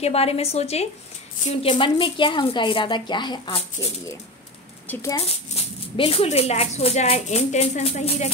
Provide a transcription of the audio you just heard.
के बारे में सोचें कि उनके मन में क्या है, उनका इरादा क्या है आपके लिए, ठीक है। बिल्कुल रिलैक्स हो जाए, इंटेंशन सही रखें।